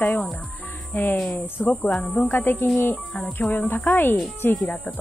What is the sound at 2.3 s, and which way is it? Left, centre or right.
Speech, left.